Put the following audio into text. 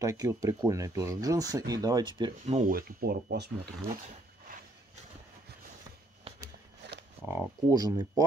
Такие вот прикольные тоже джинсы. И давай теперь новую эту пару посмотрим. Вот кожаный.